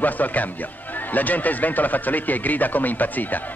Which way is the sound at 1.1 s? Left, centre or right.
Left.